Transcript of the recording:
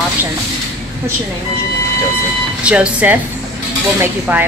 Options. What's your name? What's your name? Joseph. Joseph will make you buy.